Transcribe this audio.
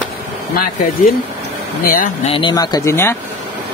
Magazin ini ya. Nah, ini magazinnya.